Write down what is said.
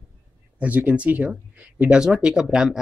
As you can see here, it does not take up RAM